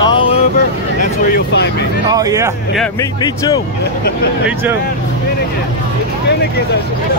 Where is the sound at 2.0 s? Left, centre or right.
Centre.